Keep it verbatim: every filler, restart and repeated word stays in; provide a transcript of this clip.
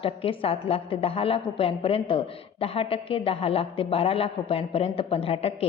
टक्के सात लाख ते दहा लाख रुपयांपर्यंत दहा टक्के, दहा लाख ते बारा लाख रुपयांपर्यंत पंधरा टक्के.